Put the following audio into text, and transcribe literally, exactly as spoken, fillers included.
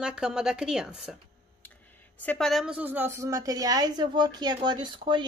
Na cama da criança. Separamos os nossos materiais, eu vou aqui agora escolher.